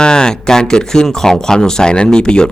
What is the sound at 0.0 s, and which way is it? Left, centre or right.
Speech, centre.